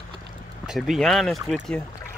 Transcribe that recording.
To be honest with you,